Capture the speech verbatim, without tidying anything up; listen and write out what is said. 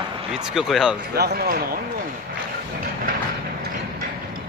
YouTube'ga qo'yamiz. Yaqin oldim.